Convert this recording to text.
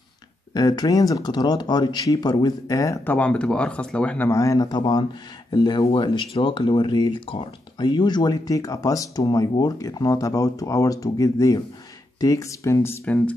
Trains القطارات are cheaper with a، طبعا بتبقى أرخص لو إحنا معانا طبعا اللي هو الاشتراك اللي هو ال rail card. I usually take a bus to my work. It's not about 2 hours to get there. Take, spend, spend.